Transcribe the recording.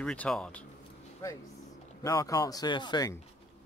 Retard. Race. No, I can't see a thing.